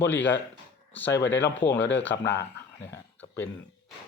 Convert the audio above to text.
Memory ก็ใส่ไว้ในลำโพงแล้วเด้อครับหน้านี่ฮะก็เป็น